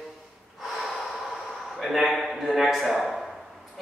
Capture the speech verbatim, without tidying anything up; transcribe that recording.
And then, and then exhale.